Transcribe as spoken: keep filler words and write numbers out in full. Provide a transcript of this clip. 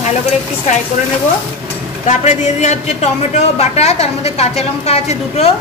ভালো করে একটু ফ্রাই করে নেব। তারপরে দিয়ে দেওয়া হচ্ছে টমেটো বাটা, তার মধ্যে কাঁচা লঙ্কা আছে দুটো।